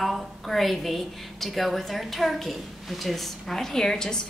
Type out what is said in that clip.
Gravy to go with our turkey, which is right here, just